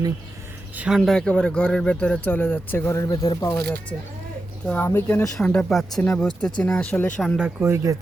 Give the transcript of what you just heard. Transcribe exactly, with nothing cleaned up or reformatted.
সান্ডা একেবারে ঘরের ভেতরে চলে যাচ্ছে, ঘরের ভেতরে পাওয়া যাচ্ছে। তো আমি কেন সান্ডা পাচ্ছি না বুঝতেছি না, আসলে সান্ডা কই গেছে।